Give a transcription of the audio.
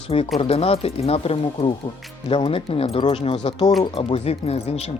Свої координати і напрямок руху для уникнення дорожнього затору або зіткнення з іншим.